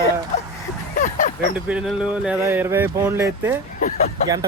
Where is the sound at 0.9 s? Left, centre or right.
Left.